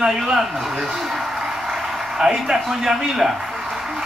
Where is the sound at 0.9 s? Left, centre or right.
Centre.